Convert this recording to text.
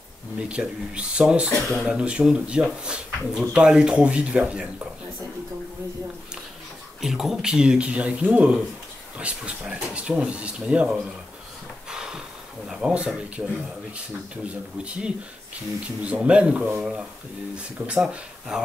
Mais qui a du sens dans la notion de dire on veut pas aller trop vite vers Vienne, quoi. Ouais, ça a été temporisé en plus. Et le groupe qui vient avec nous, il se pose pas la question, il se dit de toute manière, on avance avec ces deux abrutis qui nous emmènent, quoi, voilà. Et c'est comme ça. Alors,